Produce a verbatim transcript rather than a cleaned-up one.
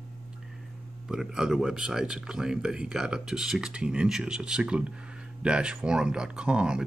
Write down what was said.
But at other websites, it claimed that he got up to sixteen inches. At cichlid dash forum dot com, it